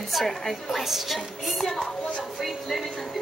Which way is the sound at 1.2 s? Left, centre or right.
Centre.